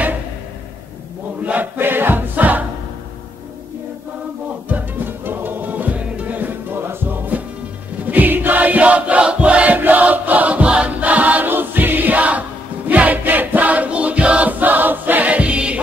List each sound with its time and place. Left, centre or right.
1.4 s music: right
4.6 s music: right
8.1 s choir: right